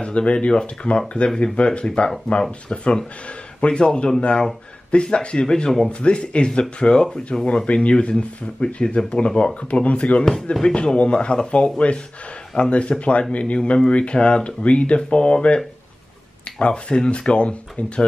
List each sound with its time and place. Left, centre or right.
0.0 s speech: left